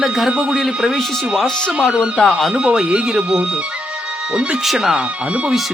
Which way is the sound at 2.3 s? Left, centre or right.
Centre.